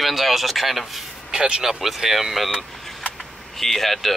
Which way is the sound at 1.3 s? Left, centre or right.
Centre.